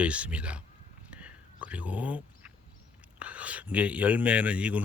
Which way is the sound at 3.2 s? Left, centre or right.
Centre.